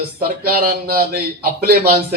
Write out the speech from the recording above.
सरकारांना नाही, आपले माणसं.